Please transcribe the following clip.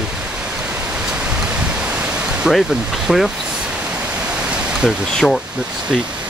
Raven Cliffs. There's a short but steep